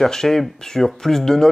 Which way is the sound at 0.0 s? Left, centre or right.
Centre.